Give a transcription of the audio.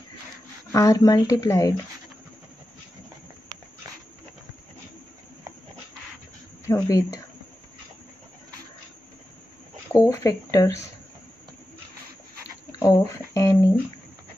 Are multiplied with cofactors of any